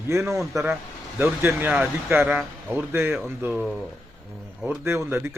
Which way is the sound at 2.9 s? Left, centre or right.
Right.